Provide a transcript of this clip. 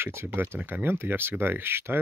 Пишите обязательно комменты, я всегда их читаю.